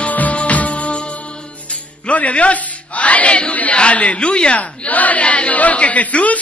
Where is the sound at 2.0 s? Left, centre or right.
Left.